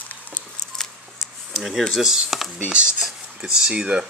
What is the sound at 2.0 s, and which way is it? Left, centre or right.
Speech, centre.